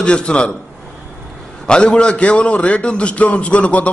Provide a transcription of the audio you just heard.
చేస్తున్నారు. అది కూడా కేవలం రేటును దృష్టిలో ఉంచుకొని కొంత.